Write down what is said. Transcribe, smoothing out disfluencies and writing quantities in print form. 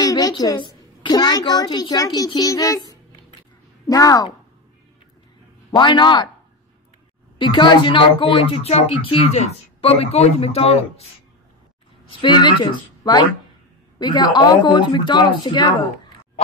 Riches, can I go to Chuck E. Cheese's? No. Why not? Because you're not going to Chuck E. Cheese's, but we're going to McDonald's. Speedy Riches, right? We can all go to McDonald's together.